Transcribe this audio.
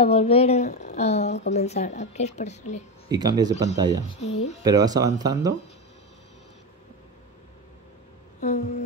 Volver a comenzar. Aquí es para salir. Y cambias de pantalla. Sí. Pero vas avanzando.